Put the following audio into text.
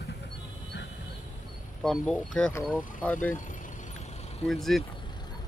Toàn bộ khe hở hai bên nguyên zin.